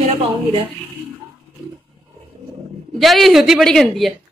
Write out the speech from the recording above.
मेरा पाँव गिरा। यार ये जूती बड़ी गंदी है।